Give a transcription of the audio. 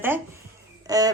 De.